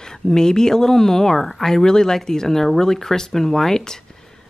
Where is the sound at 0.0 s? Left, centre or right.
Centre.